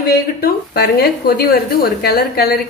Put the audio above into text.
வேகட்டும். பாருங்க, கொதி வருது. ஒரு கலர் கலரி.